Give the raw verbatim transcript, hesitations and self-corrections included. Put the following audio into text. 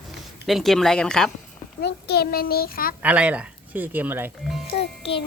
เล่นเกมอะไรกันครับ เล่นเกมอันนี้ครับ อะไรล่ะ ชื่อเกมอะไร คือเกม